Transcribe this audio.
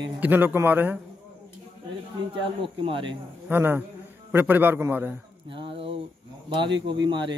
कितने लोग को मारे हैं? 3-4 लोग के मारे हैं। है ना, पूरे परिवार को मारे हैं। हाँ, और भाभी को भी मारे।